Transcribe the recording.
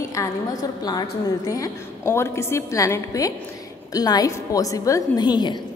Animals और plants मिलते हैं और किसी प्लैनेट पे लाइफ पॉसिबल नहीं है।